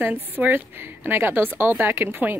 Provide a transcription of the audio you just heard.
Cents worth, and I got those all back in point.